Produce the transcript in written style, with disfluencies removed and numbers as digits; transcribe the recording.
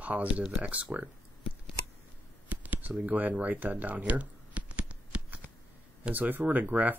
Positive x squared. So we can go ahead and write that down here. And so if we were to graph